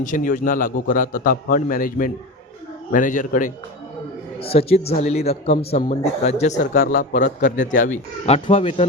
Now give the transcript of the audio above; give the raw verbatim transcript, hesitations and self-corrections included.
Pension योजना लागू करा तथा फंड मॅनेजमेंट मॅनेजरकडे संचित झालेली रक्कम संबंधित राज्य सरकारला परत करण्यात यावी. आठवा वेतन.